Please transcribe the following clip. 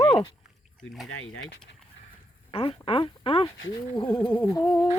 ขึ้นให้ได้ได้ เอาเอาเอา โอ้ โอ้